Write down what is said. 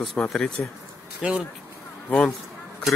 Смотрите. Вон.